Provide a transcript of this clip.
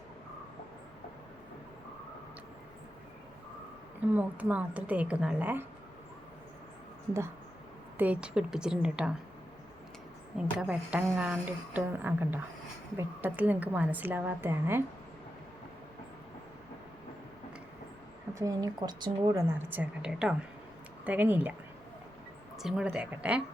മുഖത്ത് മാത്രം തേക്കുന്നുള്ളേ. എന്താ തേച്ച് പിടിപ്പിച്ചിട്ടുണ്ട് കേട്ടോ. നിങ്ങൾക്ക് ആ വെട്ടം കണ്ടിട്ട് ആക്കണ്ട, വെട്ടത്തിൽ നിങ്ങൾക്ക് മനസ്സിലാവാത്തതാണ്. അപ്പോൾ ഇനി കുറച്ചും കൂടെ ഒന്ന് അരച്ചേക്കട്ടെ കേട്ടോ. തികഞ്ഞില്ല, ഇച്ചിരി കൂടെ തേക്കട്ടെ.